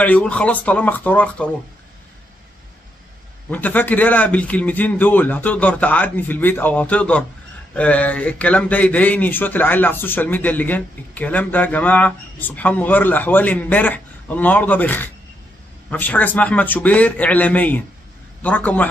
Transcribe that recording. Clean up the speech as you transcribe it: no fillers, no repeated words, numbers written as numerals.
يقول خلاص طالما اختاروها اختاروها. وانت فاكر يالا بالكلمتين دول هتقدر تقعدني في البيت أو هتقدر الكلام ده يضايقني شوية العيال على السوشيال ميديا اللي جان؟ الكلام ده يا جماعة سبحان مغير الأحوال، امبارح النهارده بخ، مفيش حاجة اسمها أحمد شوبير اعلاميا، ده رقم واحد.